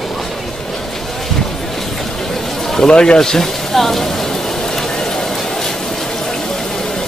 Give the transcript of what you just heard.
Kolay gelsin. Sağ olun.